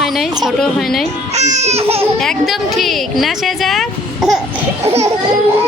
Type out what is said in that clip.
হয় নাই, ছোট হয় নাই, একদম ঠিক না শেহজাদ?